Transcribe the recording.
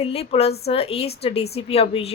Delhi police east DCP.